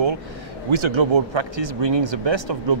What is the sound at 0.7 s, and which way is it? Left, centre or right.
Speech, right.